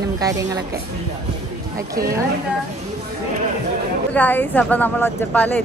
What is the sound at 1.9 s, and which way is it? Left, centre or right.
Speech, centre.